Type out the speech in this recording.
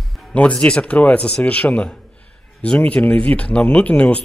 Но вот здесь открывается совершенно изумительный вид на внутреннее.